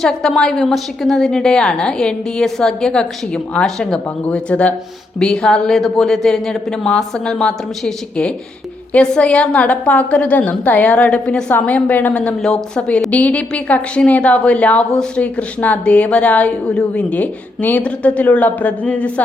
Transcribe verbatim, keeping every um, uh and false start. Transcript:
ശക്തമായി വിമർശിക്കുന്നതിനിടെയാണ് N D A സഖ്യകക്ഷിയും ആശങ്ക പങ്കുവച്ചത്. ബീഹാറിലേതുപോലെ തെരഞ്ഞെടുപ്പിന് മാസങ്ങൾ മാത്രം ശേഷിക്കെ S I R നടപ്പാക്കരുതെന്നും തയ്യാറെടുപ്പിന് സമയം വേണമെന്നും ലോക്സഭയിൽ T D P കക്ഷി നേതാവ് ലാവു ശ്രീകൃഷ്ണ ദേവരായുലുവിന്റെ നേതൃത്വത്തിലുള്ള പ്രതിനിധി.